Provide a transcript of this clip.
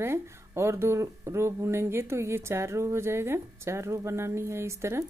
और 2 रो बुनेंगे तो ये 4 रो हो जाएगा। 4 रो बनानी है इस तरह।